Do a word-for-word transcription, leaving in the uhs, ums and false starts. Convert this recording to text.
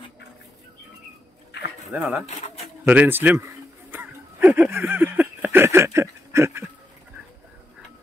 हुँदैन होला। रेन्जले।